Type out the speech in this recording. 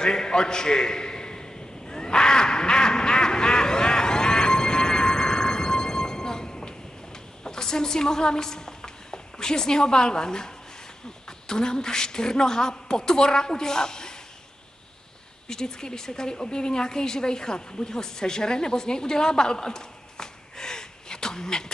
Oči. No, to jsem si mohla myslet. Už je z něho balvan. A to nám ta čtyřnohá potvora udělá. Vždycky, když se tady objeví nějaký živej chlap, buď ho sežere, nebo z něj udělá balvan. Je to.